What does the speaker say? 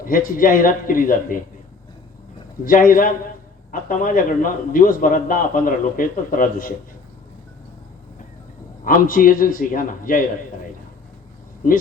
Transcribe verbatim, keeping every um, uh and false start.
ह्याची जाहिरात केली जाते. जाहिरात आता माझ्याकडनं दिवसभरात दहा पंधरा लोक येतात, राजू शेठ, आमची एजन्सी घ्या ना जाहिरात करायला. मी.